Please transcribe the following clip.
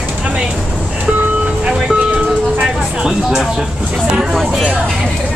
I work in privacy. Please exit to the rear door.